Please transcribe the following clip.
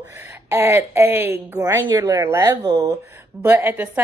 at a granular level, but at the